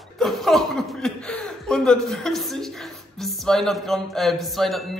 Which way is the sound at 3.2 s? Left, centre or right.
Centre.